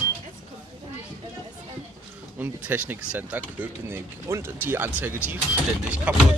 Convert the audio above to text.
Und Technikcenter Köpenick. Und die Anzeige, die ständig kaputt.